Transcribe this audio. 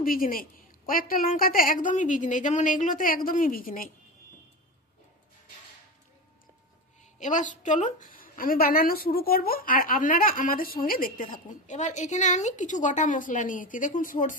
বীজ নেই, কয়েকটা লঙ্কাতে একদমই বীজ নেই, যেমন এগুলোতে একদমই বীজ নেই। এবার চলুন আমি বানানো শুরু করব, আর আপনারা আমাদের সঙ্গে দেখতে থাকুন। এবার এখানে আমি কিছু গোটা মশলা নিয়েছি। দেখুন, সর্ষে।